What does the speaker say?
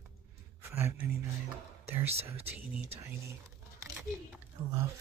$5.99. They're so teeny tiny. I love